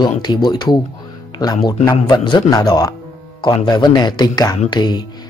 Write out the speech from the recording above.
Ruộng thì bội thu, là một năm vận rất là đỏ. Còn về vấn đề tình cảm thì